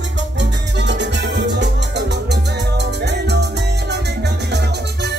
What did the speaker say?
Muy confundido, tus ojos son los luceros que iluminan mi camino.